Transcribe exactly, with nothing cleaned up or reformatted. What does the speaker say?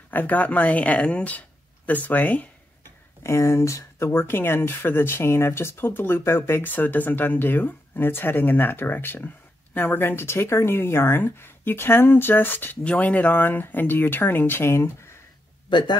I've got my end this way, and the working end for the chain, I've just pulled the loop out big so it doesn't undo, and it's heading in that direction. Now we're going to take our new yarn. You can just join it on and do your turning chain, but that